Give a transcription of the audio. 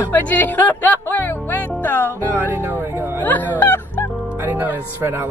But did you know where it went though? No, I didn't know where to go. I didn't know it spread out.